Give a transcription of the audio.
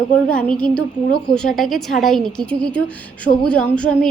করবে, আমি কিন্তু পুরো খোসাটাকে ছাড়াইনি, কিছু কিছু সবুজ অংশ আমি।